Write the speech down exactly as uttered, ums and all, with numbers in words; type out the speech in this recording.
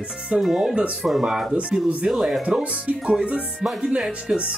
São ondas formadas pelos elétrons e coisas magnéticas.